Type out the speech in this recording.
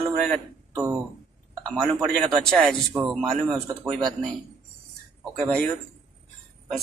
रहेगा तो मालूम पड़ जाएगा तो अच्छा है, जिसको मालूम है उसका तो कोई बात नहीं। ओके भाई।